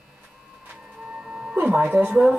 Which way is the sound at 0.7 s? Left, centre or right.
Centre.